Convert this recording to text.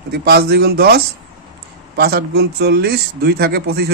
গতিকে 5 2 গুণ 10, 5 8 গুণ 40, 2 থাকে 25।